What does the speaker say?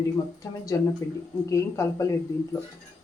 మొత్తమే జొన్న పిండి, ఇంకేం కలపలేదు దీంట్లో.